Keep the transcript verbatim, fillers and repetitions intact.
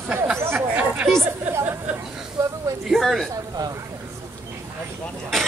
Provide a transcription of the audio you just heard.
He's Whoever wins. You heard it.